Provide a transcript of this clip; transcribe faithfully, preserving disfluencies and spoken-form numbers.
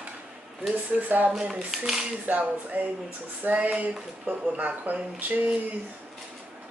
This is how many seeds I was able to save to put with my cream cheese.